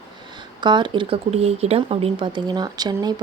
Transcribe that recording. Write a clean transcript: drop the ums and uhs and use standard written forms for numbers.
Car இருக்கக்கூடிய இடம் அப்படின்னு பார்த்தீங்கன்னா சென்னை.